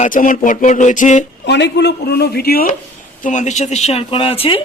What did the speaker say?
আজ আমার পরপর রয়েছে অনেকগুলো পুরনো ভিডিও তোমাদের সাথে শেয়ার করা আছে।